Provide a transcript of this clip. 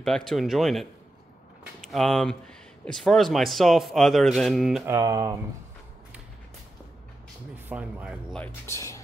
Back to enjoying it. As far as myself, other than, let me find my light.